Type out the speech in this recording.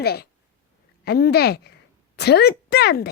돼. 안 돼. 절대 안 돼.